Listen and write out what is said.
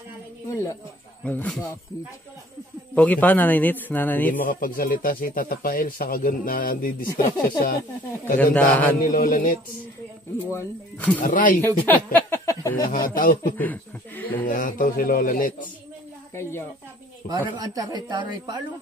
Wala. Bakit? Pogi pa, Nanay Nits, Nanay Hindi Nits. makapagsalita si Tata Pael sa na didistract siya sa kagandahan ni Lola Nets. One. Aray! Nangahataw. Nangahataw si Lola Nets. Kaya. Parang ang taray-taray pa, ano?